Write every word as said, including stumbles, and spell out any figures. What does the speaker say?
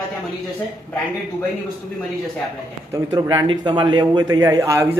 ત્યાં મળી જશે. બ્રાન્ડેડ દુબઈની વસ્તુ બી મળી જશે આપણે ત્યાં. તો મિત્રો, બ્રાન્ડેડ તમારે લેવું હોય તો અહીંયા આવી.